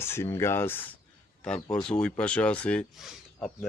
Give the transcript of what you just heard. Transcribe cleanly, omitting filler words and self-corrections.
সিম গাছ, তারপর ওই পাশে আছে আপনার।